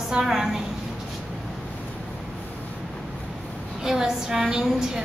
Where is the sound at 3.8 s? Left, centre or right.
Centre.